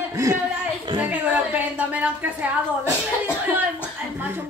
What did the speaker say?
Le digo yo, véndamela aunque sea dólar. Le digo yo, el macho.